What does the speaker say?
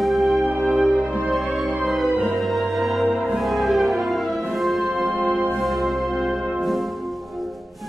(no speech)